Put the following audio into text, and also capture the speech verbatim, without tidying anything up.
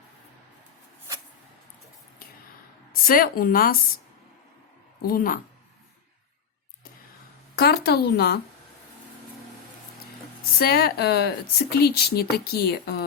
Це у нас Луна. Карта Луна — це е, циклічні такі.